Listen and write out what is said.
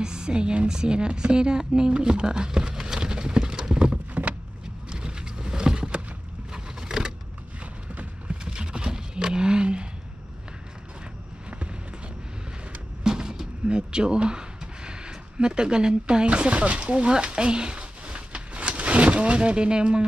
Ayan, sira-sira na yung iba. Ayan. Medyo matagalan tayo sa pagkuha ay. Oh, ready na yung mga